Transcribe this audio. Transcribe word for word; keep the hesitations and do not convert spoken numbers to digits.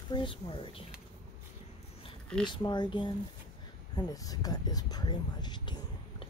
Reese Morgan. Reese Morgan and is, is pretty much doomed.